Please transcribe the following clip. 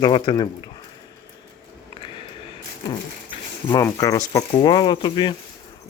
Давати не буду. Мамка розпакувала тобі.